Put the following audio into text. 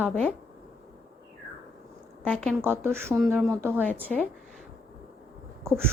হবে। দেখেন কত সুন্দর মতো হয়েছে, খুব।